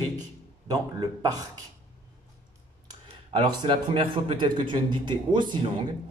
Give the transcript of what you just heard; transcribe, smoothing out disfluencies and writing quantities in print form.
Dans le parc. Alors c'est la première fois peut-être que tu as une dictée aussi longue.